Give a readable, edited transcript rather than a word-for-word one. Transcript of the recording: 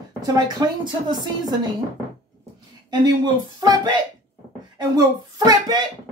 till I cling to the seasoning. And then we'll flip it, and we'll flip it.